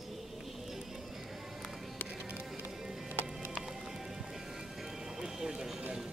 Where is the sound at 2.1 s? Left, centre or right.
Right.